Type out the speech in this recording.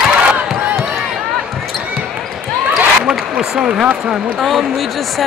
What was said at halftime? We just said.